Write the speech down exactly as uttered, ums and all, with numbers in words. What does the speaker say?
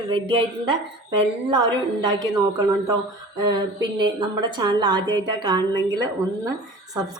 Ready ആയിട്ടുണ്ട്. അപ്പോൾ എല്ലാവരും ഉണ്ടാക്കി നോക്കണം കേട്ടോ. പിന്നെ നമ്മുടെ ചാനൽ ആദ്യമായിട്ടാണ് കാണണമെങ്കിൽ ഒന്ന് സബ്സ്ക്രൈബ്.